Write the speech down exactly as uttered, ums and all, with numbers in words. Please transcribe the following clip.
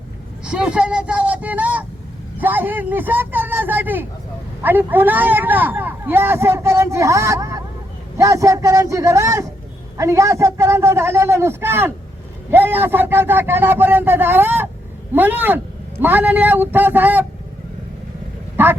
शिवसेनेच्या वतीनं जाहीर निषेध करण्यासाठी आणि पुन्हा एकदा या शेतकऱ्यांची हाक, या शेतकऱ्यांची गरज आणि या शेतकऱ्यांचं झालेलं नुकसान हे या सरकारच्या कानापर्यंत जावं म्हणून माननीय उद्धव साहेब.